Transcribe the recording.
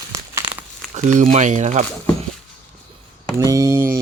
คือใหม่นะครับ นี่